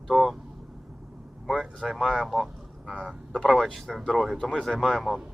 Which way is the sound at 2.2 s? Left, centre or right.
Centre.